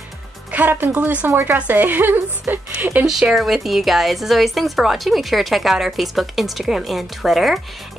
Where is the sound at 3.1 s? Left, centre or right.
Centre.